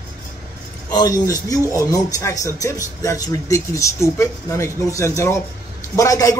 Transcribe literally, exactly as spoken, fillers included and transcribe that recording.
Only thing this view or no tax or tips. That's ridiculous, stupid. That makes no sense at all. But I digress.